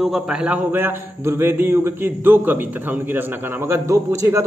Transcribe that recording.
का पहला हो गया द्विवेदी युग की दो कवि तथा उनकी रचना का नाम। अगर दो पूछेगा।